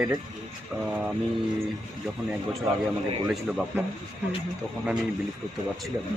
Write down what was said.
আমি যখন এক বছর আগে আমাকে বলেছিল বাপ্পা, তখন আমি বিলিভ করতে পারছিলাম না।